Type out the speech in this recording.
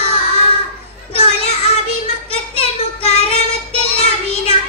തോല അബി മക്കത്തെ മുക്കറമത്തിൽ അമീന.